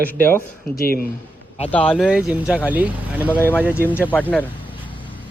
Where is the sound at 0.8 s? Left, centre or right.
Left.